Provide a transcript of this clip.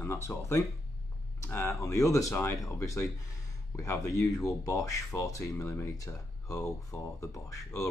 And that sort of thing. On the other side, obviously, we have the usual Bosch 14mm hole for the Bosch.